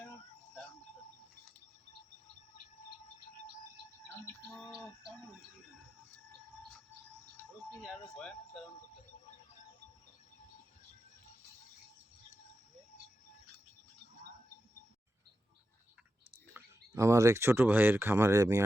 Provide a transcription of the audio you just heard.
আমার এক ছোট ভাইয়ের খামারে আমি।